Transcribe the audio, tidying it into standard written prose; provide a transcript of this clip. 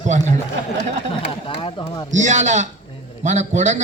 అన్నాడు. ఇవాళ మన కొడంగల్.